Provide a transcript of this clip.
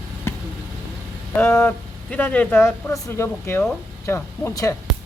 비단자에다 플러스를 넣어볼게요. 자, 몸체.